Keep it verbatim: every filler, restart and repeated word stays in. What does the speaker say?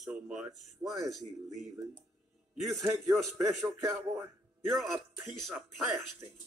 So much. Why is he leaving? You think you're special, cowboy? You're a piece of plastic.